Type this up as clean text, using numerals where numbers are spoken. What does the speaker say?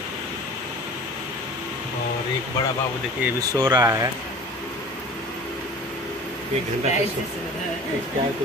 और एक बड़ा बाबू देखिए ये भी सो रहा है, एक घंटा से।